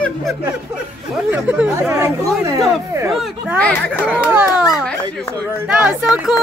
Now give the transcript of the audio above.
What the fuck? That was cool. Thank you so very much. That was so cool.